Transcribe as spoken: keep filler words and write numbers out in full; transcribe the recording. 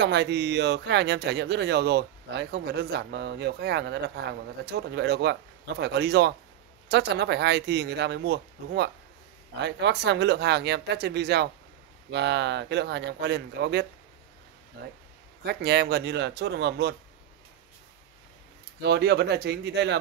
Dòng này thì khách hàng nhà em trải nghiệm rất là nhiều rồi. Đấy, không phải đơn giản mà nhiều khách hàng người ta đặt hàng và người ta chốt là như vậy đâu các bạn. Nó phải có lý do, chắc chắn nó phải hay thì người ta mới mua, đúng không ạ? Đấy, các bác xem cái lượng hàng nhà em test trên video và cái lượng hàng nhà em quay lên các bác biết. Đấy, khách nhà em gần như là chốt ầm ầm luôn. Rồi đi vào vấn đề chính thì đây là.